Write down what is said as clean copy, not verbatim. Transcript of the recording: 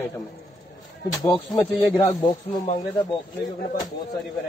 Item है। कुछ box में चाहिए, ग्राहक बॉक्स में मांग लेता है, बॉक्स में भी अपने पास बहुत सारी।